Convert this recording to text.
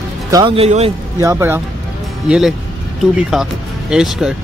कहाँ गई ओए, यहाँ पर आ, ये ले तू भी खा, ऐश कर।